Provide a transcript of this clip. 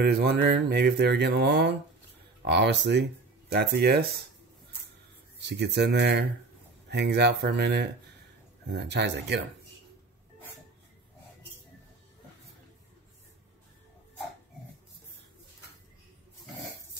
Everybody's wondering maybe if they were getting along. Obviously, that's a yes. She gets in there, hangs out for a minute, and then tries to get him.